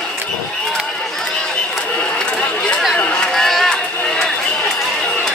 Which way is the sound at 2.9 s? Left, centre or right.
Left.